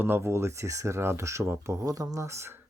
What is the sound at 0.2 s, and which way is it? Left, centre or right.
Speech, right.